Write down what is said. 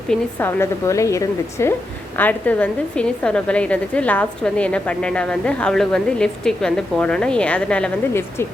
Finish ஆனது போல் இருந்துச்சு. அடுத்து வந்து ஃபினிஷ் ஆன போல் இருந்துச்சு. லாஸ்ட் வந்து என்ன பண்ணேன்னா வந்து அவளுக்கு வந்து லிப்ஸ்டிக் வந்து போடணும். அதனால் வந்து லிப்ஸ்டிக்.